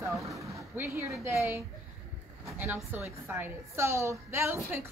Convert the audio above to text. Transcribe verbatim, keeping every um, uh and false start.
So we're here today, and I'm so excited. So that was concludes.